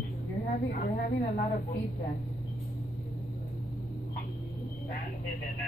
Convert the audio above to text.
We're having a lot of feedback.